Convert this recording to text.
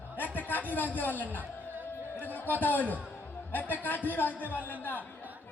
একটা কাঠি ভাঙতে পারলেন না, এটা কোনো কথা হইলো? একটা কাঠি ভাঙতে পারলেন না।